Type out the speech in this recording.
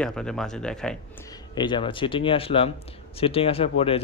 আপনাদের মাঝে দেখাই। এই যে আমরা সেটিংয়ে আসলাম, সেটিং আসার পরে।